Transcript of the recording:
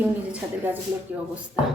নিজের ছাদের গাছগুলোর কী অবস্থা।